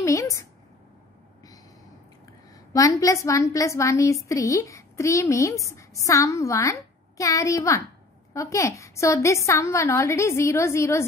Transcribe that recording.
Means 1 plus 1 plus 1 is 3. 3 means sum 1 carry 1. Okay, so this sum 1 already 0 0